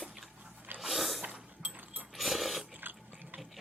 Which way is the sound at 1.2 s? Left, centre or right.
Right.